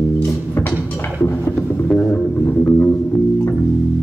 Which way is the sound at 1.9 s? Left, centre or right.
Left.